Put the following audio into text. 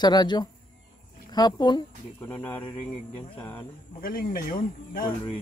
Sa radyo. Hapon. Hindi ko na naririnig dyan sa ano. Magaling na yun. Full.